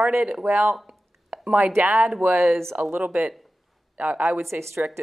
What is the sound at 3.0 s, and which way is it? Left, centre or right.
Speech, centre.